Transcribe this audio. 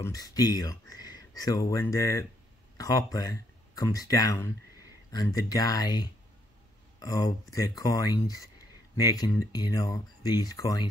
Steel. So when the hopper comes down and the die of the coins making, you know, these coins.